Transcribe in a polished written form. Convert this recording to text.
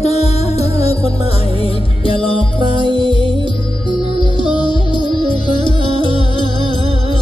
เจอคนใหม่อย่าหลอกใคร น้อง